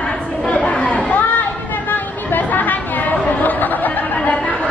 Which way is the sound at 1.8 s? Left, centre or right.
Left.